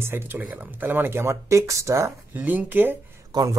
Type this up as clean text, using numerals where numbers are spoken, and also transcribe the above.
সাইটে চলে গেলাম। তাহলে মানে কি আমার টেক্সটটা লিঙ্কে কনভার্ট।